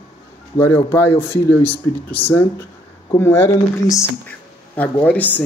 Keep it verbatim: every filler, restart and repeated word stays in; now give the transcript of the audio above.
Glória ao Pai, ao Filho e ao Espírito Santo, como era no princípio, agora e sempre.